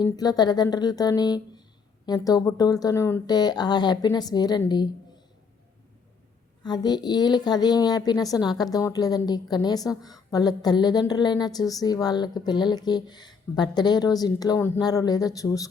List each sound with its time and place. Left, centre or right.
0.0 s a woman's voice: centre
6.6 s a woman's voice: centre